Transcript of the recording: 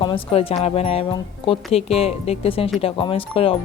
Comments করে জানাবেন এবং কোত্থেকে দেখতেছেন সেটা কমেন্টস করে।